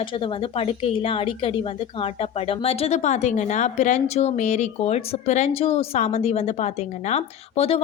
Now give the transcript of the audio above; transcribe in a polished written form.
மற்றது வந்து படுக்கையில் அடிக்கடி வந்து காட்டப்படும். மற்றது பார்த்தீங்கன்னா பிரெஞ்சு மேரிகோல்ட்ஸ். பிரெஞ்சு சாமந்தி வந்து பார்த்தீங்கன்னா பொதுவாக.